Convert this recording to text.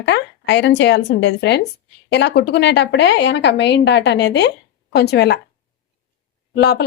Iron చేయాల్సి ఉండేది friends. ఇలా కుట్టుకునేటప్పుడే వెనక మెయిన్ డాట్ అనేది కొంచెం ఇలా లోపల.